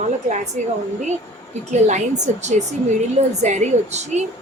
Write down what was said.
క్లాసీగా ఉంది. ఇట్లా లైన్స్ వచ్చేసి మిడిల్లో జరీ వచ్చి.